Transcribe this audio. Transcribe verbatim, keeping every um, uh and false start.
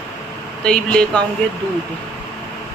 तो इब लेकर आऊँगे दूध।